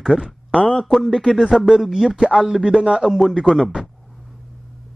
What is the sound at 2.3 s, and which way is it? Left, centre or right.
Speech, right.